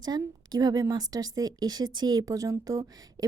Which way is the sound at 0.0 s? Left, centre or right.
Centre.